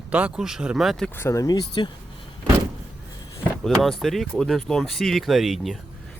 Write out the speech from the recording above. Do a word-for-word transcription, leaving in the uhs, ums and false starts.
Також герметик, все на місці. одинадцятий рік, одним словом, всі вікна рідні.